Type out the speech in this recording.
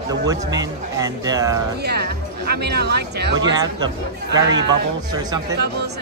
The Woodsman and Yeah, I mean, I liked it. What do you have? The berry bubbles or something? Bubbles.